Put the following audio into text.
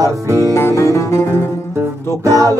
Αρφή. Το καλό.